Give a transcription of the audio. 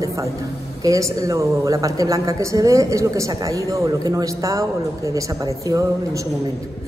Falta, que es la parte blanca que se ve, es lo que se ha caído o lo que no está o lo que desapareció en su momento.